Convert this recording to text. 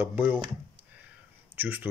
Был. Чувствую.